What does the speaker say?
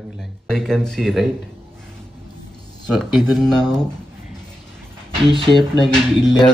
I can see, right? So ಇದನ್ನ ನಾವು ಈ ಶೇಪ್ನಾಗ ಇಲ್ಲೇ.